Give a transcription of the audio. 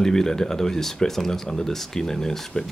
Leave it like that, otherwise it spreads sometimes under the skin and then spread.